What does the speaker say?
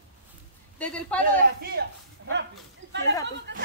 Desde el palo de... Aquí, rápido. Sí, rápido.